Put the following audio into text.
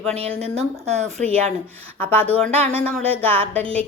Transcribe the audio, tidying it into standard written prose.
പണിയിൽ നിന്നും ഫ്രീ ആണ്. അപ്പോൾ അതുകൊണ്ടാണ് നമ്മൾ ഗാർഡനിലേക്ക്.